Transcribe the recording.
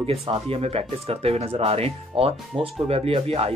के साथ ही हमें प्रैक्टिस करते हुए नजर आ रहे हैं और मोस्ट प्रोबेबली अभी।